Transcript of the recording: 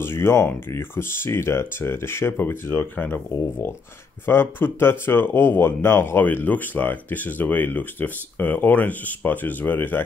Young, you could see that the shape of it is all kind of oval. If I put that oval now, how it looks like, this is the way it looks. The orange spot is where it